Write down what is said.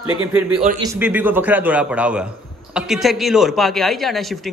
लेकिन फिर भी, और इस बीबी को बखरा दौरा पड़ा हुआ है। अब कितने की लाहौर पा के आई जाना शिफ्टिंग।